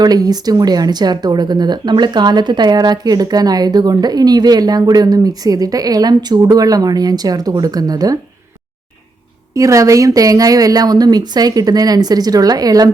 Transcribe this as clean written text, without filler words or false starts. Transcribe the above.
ഈസ്റ്റും കൂടിയാണ് ചേർത്ത് കൊടുക്കുന്നത്. നമ്മൾ കാലത്ത് തയ്യാറാക്കി എടുക്കാനായതുകൊണ്ട് ഇനി ഇവയെല്ലാം കൂടി ഒന്ന് മിക്സ് ചെയ്തിട്ട് ഇളം ചൂടുവെള്ളമാണ് ഞാൻ ചേർത്ത് കൊടുക്കുന്നത്. ഈ റവയും തേങ്ങായും എല്ലാം ഒന്ന് മിക്സായി കിട്ടുന്നതിനനുസരിച്ചിട്ടുള്ള ഇളം